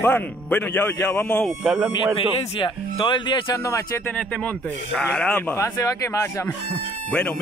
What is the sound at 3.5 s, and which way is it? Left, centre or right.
Speech, left.